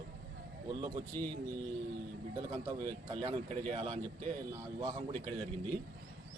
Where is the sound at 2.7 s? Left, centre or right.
Right.